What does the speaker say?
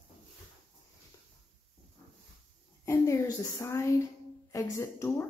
And there's a side exit door.